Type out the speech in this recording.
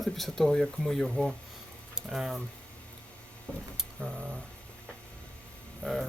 Після того, як ми його